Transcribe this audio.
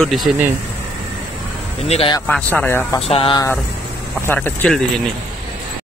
Di sini. Ini kayak pasar ya, pasar kecil di sini.